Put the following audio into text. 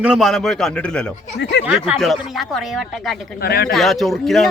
നിങ്ങൾ മലമ്പുഴ കണ്ടിട്ടില്ലല്ലോ ഈ കുട്ടികളെ. ഞാൻ കൊറേ വട്ടം കണ്ടിട്ടുണ്ട്. ആ ചൊറുക്കിലാണ്.